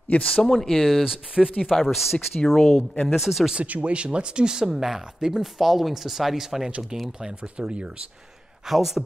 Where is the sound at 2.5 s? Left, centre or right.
Centre.